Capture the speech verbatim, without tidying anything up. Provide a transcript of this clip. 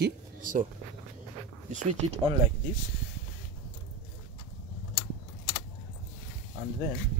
So you switch it on like this, and then.